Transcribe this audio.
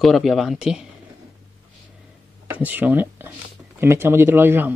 Ancora più avanti. Attenzione. E mettiamo dietro la jamb.